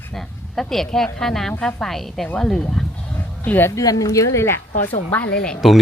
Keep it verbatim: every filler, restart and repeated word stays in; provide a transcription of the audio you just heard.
นะก็เสียแค่ค่าน้ำค่าไฟแต่ว่าเหลือ เหลือเดือนหนึ่งเยอะเลยแหละ พอส่งบ้านเลยแหละ ตรง